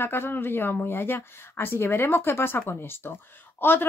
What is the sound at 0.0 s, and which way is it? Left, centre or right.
A woman's voice, left.